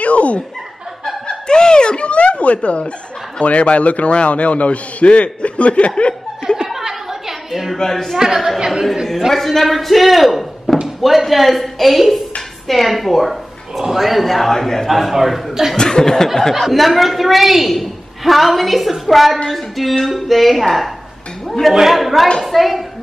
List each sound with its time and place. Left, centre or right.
0.0 s chuckle: left
1.2 s a sound: centre
3.3 s a man's voice: left
6.5 s chatter: centre
7.7 s speech: centre
8.5 s speech: centre
9.3 s a woman's voice: centre
15.7 s speech: centre
16.6 s a woman's voice: centre